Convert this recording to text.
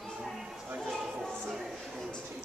I got the whole thing.